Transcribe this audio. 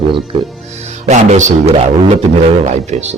இருக்கு. ஆண்டவர் சொல்கிறார், உள்ளத்தின் நிறைவே வாய் பேசும்.